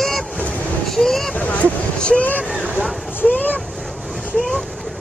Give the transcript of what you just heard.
Sheep! Sheep! Sheep! Sheep!